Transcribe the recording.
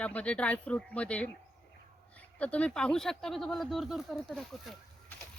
ड्रायफ्रूटमध्ये. तर तुम्ही पाहू शकता, मी तुम्हाला दूर दूरपर्यंत दाखवते.